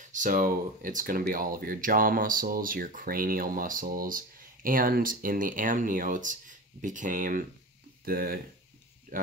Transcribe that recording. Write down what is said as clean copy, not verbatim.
So it's going to be all of your jaw muscles, your cranial muscles, and in the amniotes became the